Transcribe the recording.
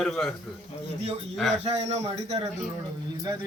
ಇದು ಈ ವರ್ಷ ಏನೋ ಮಾಡಿದ್ದಾರೆ ಅದು ರೋಡು, ಇಲ್ಲಾಂದ್ರೆ.